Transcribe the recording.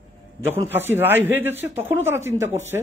যখন ফাঁসির রায় হয়ে গেছে তখনও তারা চিন্তা করছে।